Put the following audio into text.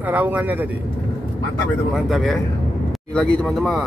Raungannya tadi. Mantap itu. Mantap ya. Lagi teman-teman.